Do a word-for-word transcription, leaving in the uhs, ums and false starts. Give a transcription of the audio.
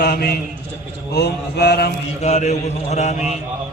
ओम अकारम ईकारे उपसंहरामि।